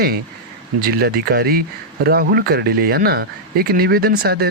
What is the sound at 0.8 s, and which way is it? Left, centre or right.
Speech, right.